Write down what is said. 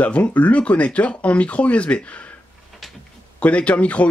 Nous avons le connecteur en micro USB. Connecteur micro